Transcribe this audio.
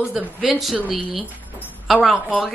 Eventually around August.